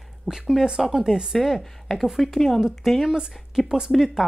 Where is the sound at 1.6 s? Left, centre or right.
Centre.